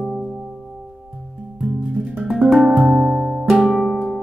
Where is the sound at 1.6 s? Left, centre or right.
Centre.